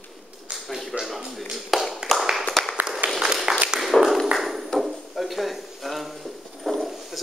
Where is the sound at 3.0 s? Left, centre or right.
Right.